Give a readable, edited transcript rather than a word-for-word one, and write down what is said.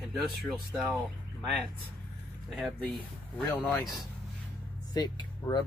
Industrial style mats. They have the real nice thick rubber.